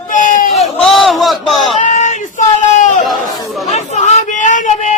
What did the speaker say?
আল্লাহু আকবার।